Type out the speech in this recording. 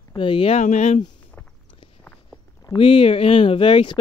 But yeah, man, we are in a very